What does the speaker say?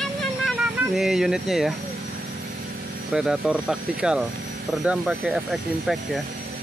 Ini unitnya ya, Predator Tactical, peredam pakai FX Impact ya.